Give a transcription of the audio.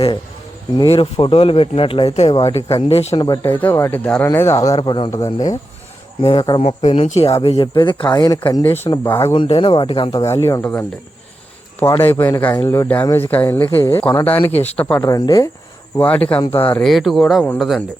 మీరు ఫోటోలు పెట్టినట్లయితే వాటి కండిషన్ బట్టి అయితే వాటి ధర అనేది ఆధారపడి ఉంటుందండి. మేము ఇక్కడ 30 నుంచి 50 చెప్పేది కాయిన్ కండిషన్ బాగుంటేనే వాటికి అంత వాల్యూ ఉంటుందండి. పాడైపోయిన కాయిన్లు, డ్యామేజ్ కాయిన్లకి కొనడానికి ఇష్టపడరండి. వాటికి అంత రేటు కూడా ఉండదండి.